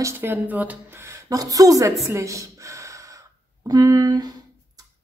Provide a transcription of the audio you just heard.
Werden wird. Noch zusätzlich.